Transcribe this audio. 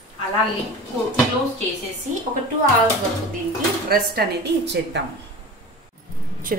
అలా lid close చేసేసి ఒక 2 అవర్స్ వరకు దీనికి రెస్ట్ అనేది ఇచ్చేద్దాం.